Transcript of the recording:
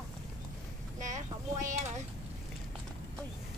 Nè, họ mua e rồi.